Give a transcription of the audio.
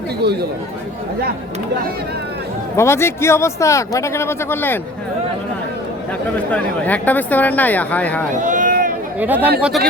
বাবাজি, কি অবস্থা? কয়টা কেনা বেচা করলেন? একটা বেচতে পারেন নাই? High high. এটার দাম কত কি?